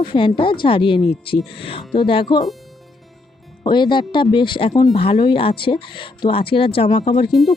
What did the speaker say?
ফ্যানটা ঝাড়িয়ে নিচ্ছি। তো দেখো ওয়েদারটা বেশ এখন ভালোই আছে। তো আজকের আর জামা কাপড় কিন্তু